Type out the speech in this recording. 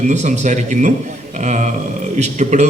സംസാരിക്കുന്നു, ഇഷ്ടപ്പെടുക.